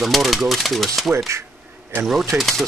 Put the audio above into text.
The motor goes through a switch and rotates the